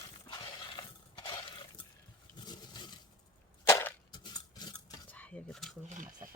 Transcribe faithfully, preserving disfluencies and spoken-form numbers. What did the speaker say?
자, 여기도 굵은 마사지.